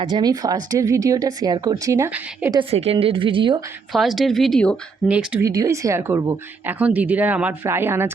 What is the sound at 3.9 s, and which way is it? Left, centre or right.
Speech, centre.